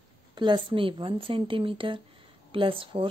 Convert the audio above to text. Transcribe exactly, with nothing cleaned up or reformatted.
Plus में one centimetre plus four.